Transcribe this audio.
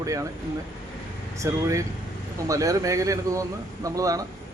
കൂടിയാണ് ഇന്ന് ചെറുപുഴയിൽ. ഇപ്പം മലയോര മേഖല എനിക്ക് തോന്നുന്നു നമ്മളതാണ്.